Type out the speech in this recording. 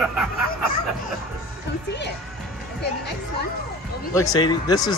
Come see it. Okay, the next one. Look, Sadie, this is